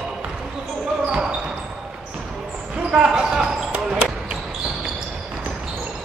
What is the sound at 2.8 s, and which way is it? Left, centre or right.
Basketball bounce, right.